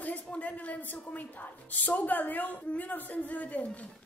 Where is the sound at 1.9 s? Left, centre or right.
Left.